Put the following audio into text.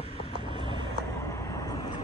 (no speech)